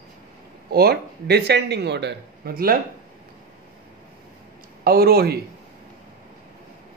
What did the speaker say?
और descending order मतलब अवरोही।